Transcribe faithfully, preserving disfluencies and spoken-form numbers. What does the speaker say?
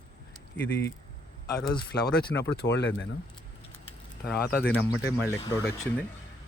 ఇది ఆ రోజు ఫ్లవర్ వచ్చినప్పుడు చూడలేదు నేను. తర్వాత దీని అమ్మటే మళ్ళీ ఇక్కడ ఒకటి వచ్చింది.